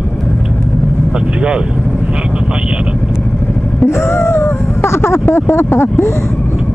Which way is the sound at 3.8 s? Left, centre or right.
Left.